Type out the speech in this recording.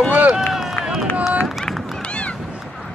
Jongen!